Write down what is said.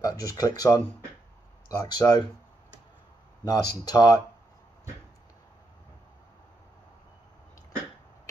That just clicks on like so, nice and tight.